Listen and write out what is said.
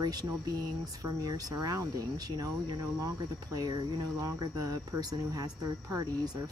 Vibrational beings from your surroundings. You know, you're no longer the player, you're no longer the person who has third parties or